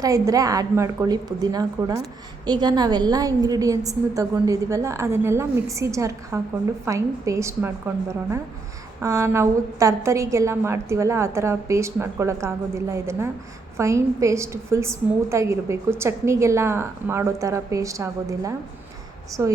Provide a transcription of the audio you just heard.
ಇದ್ದರೆ ಆ್ಯಡ್ ಮಾಡ್ಕೊಳ್ಳಿ ಪುದೀನ ಕೂಡ. ಈಗ ನಾವೆಲ್ಲ ಇಂಗ್ರೀಡಿಯೆಂಟ್ಸ್ನು ತೊಗೊಂಡಿದ್ದೀವಲ್ಲ, ಅದನ್ನೆಲ್ಲ ಮಿಕ್ಸಿ ಜಾರ್ಗೆ ಹಾಕ್ಕೊಂಡು ಫೈನ್ ಪೇಸ್ಟ್ ಮಾಡ್ಕೊಂಡು ಬರೋಣ. ನಾವು ತರ್ತರಿಗೆಲ್ಲ ಮಾಡ್ತೀವಲ್ಲ, ಆ ಥರ ಪೇಸ್ಟ್ ಮಾಡ್ಕೊಳ್ಳೋಕ್ಕಾಗೋದಿಲ್ಲ. ಇದನ್ನು fine paste full ಸ್ಮೂತಾಗಿರಬೇಕು, ಚಟ್ನಿಗೆಲ್ಲ ಮಾಡೋ ಥರ ಪೇಸ್ಟ್ ಆಗೋದಿಲ್ಲ. ಸೊ.